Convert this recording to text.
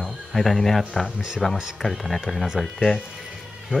間にねあった虫歯もしっかりとね取り除いて、よう